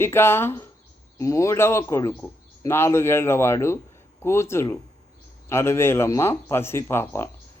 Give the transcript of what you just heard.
ఇక మూడవ కొడుకు 4 ఏళ్లవాడు, కూతురు అలవేలమ్మ పసిపాప.